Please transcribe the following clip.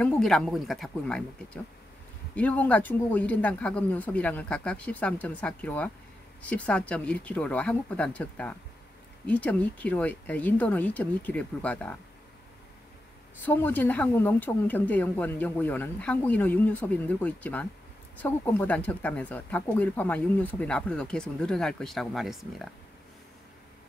고기를 안 먹으니까 닭고기 많이 먹겠죠. 일본과 중국의 1인당 가금류 소비량은 각각 13.4kg와 14.1kg로 한국보다는 적다. 2.2kg, 인도는 2.2kg에 불과하다. 송우진 한국농촌경제연구원 연구위원은 한국인의 육류 소비는 늘고 있지만 서구권보다는 적다면서 닭고기를 포함한 육류 소비는 앞으로도 계속 늘어날 것이라고 말했습니다.